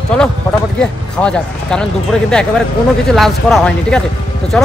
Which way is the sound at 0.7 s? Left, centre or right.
Centre.